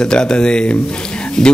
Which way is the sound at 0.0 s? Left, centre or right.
Centre.